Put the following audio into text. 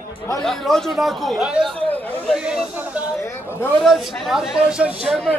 మరి ఈరోజు నాకు beverage corporation chairman.